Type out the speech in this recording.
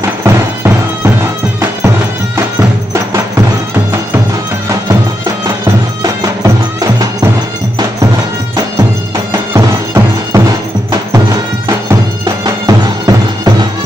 (no speech)